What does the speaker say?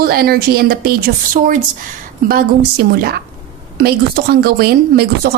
Energy and the Page of Swords, bagong simula. May gusto kang gawin, may gusto kang